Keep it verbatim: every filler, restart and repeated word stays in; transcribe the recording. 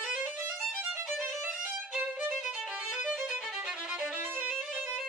(no speech)